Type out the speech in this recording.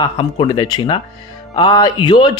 ಹಮ್ಮಿಕೊಂಡಿದೆ ಚೀನಾ. ಆ ಯೋಜನೆ.